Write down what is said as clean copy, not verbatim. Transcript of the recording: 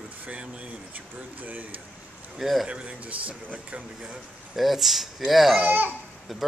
With the family, and it's your birthday, and Yeah. everything just sort of like come together. It's, yeah. The